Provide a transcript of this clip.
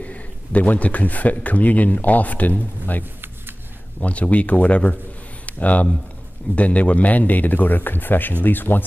They went to communion often, like once a week or whatever. Then they were mandated to go to confession at least once.